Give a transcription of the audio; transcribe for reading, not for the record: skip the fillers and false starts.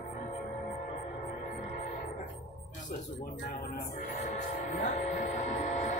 Says 1 mile an hour. Yeah.